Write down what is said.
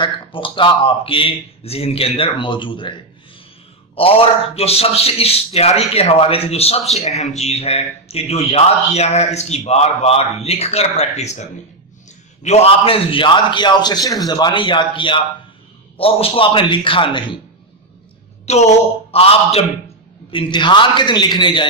तक पुख्ता आपके जहन के अंदर मौजूद रहे। और जो सबसे इस तैयारी के हवाले से जो सबसे अहम चीज़ है कि जो याद किया है इसकी बार बार लिख कर प्रैक्टिस करनी है। जो आपने याद किया उसे सिर्फ ज़बानी याद किया और उसको आपने लिखा नहीं, तो आप जब इम्तिहान के दिन लिखने जाएंगे।